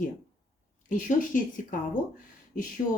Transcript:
І що ще цікаво, що